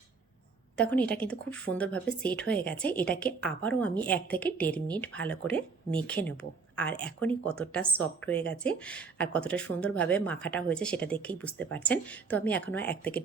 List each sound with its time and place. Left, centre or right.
0.8 s a woman's voice: centre